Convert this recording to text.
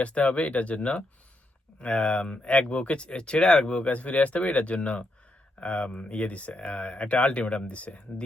আসতে হবে, এটার জন্য এক বউকে ছেড়ে আরেক বউর কাছে ফিরে আসতে হবে, এটার জন্য ইয়ে দিছে, একটা আলটিমেটাম দিছে।